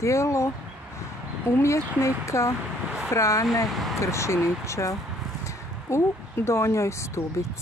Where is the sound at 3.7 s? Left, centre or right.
Centre.